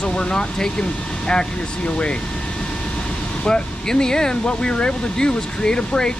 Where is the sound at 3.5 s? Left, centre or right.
Centre.